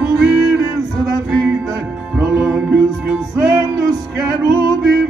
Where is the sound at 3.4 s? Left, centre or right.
Right.